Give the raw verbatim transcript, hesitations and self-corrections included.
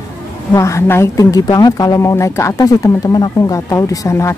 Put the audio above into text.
Wah, naik tinggi banget kalau mau naik ke atas ya teman-teman. Aku nggak tahu di sana.